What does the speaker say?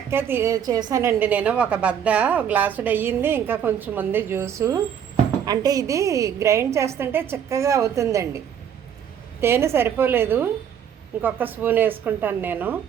చేశానండి నేను. ఒక బద్ద గ్లాసుడు అయ్యింది, ఇంకా కొంచెం ఉంది జ్యూసు. అంటే ఇది గ్రైండ్ చేస్తుంటే చిక్కగా అవుతుందండి. తేనె సరిపోలేదు, ఇంకొక స్పూన్ వేసుకుంటాను నేను.